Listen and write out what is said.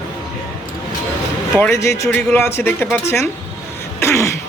পরে যে চুড়িগুলো আছে দেখতে পাচ্ছেন।